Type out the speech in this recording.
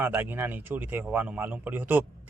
દાગીનાની ચોરી થઈ હોવાનું માલુમ પડ્યું હતું.